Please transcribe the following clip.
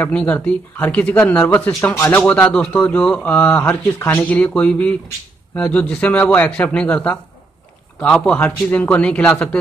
नहीं करती। हर किसी का नर्वस सिस्टम अलग होता है दोस्तों, जो हर चीज़ खाने के लिए कोई भी जो जिस्म है वो एक्सेप्ट नहीं करता, तो आप हर चीज़ इनको नहीं खिला सकते।